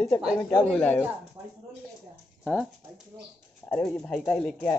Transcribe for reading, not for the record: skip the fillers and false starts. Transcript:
इस चक्कर में क्या भूल आए हो? हाँ, अरे ये भाई का ही लेके आया।